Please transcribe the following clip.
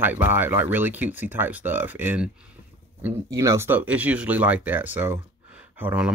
Type vibe, like really cutesy type stuff. And you know, stuff, it's usually like that. So hold on,